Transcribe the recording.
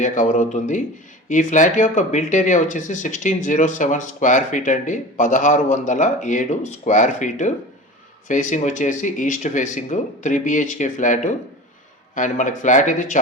Cover అవుతుంది. ఈ flat యొక్క బిల్ట్ ఏరియా వచ్చేసి 1607 స్క్వేర్ ఫీట్ అండి. 1607 square feet. Facing వచ్చేసి east facing, 3 BHK flat. And మనకి ఫ్లాట్ ఇది.